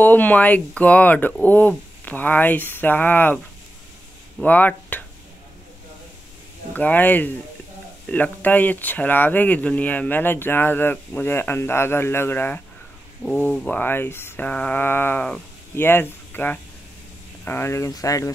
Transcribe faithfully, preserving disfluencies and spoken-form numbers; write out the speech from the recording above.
Oh my God, ओ भाई साहब, what guys, लगता है ये छलावे की दुनिया है। मैंने जहाँ तक मुझे अंदाज़ा लग रहा है। ओ भाई साहब, यस का हाँ, लेकिन साइड में।